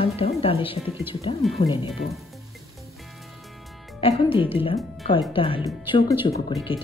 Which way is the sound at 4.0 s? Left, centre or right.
Centre.